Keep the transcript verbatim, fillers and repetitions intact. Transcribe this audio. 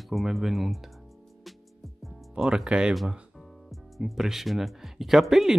Come è venuta. Porca Eva. Impressionante. I capelli.